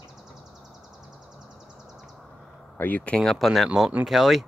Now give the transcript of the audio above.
Are you king up on that mountain, Kelly?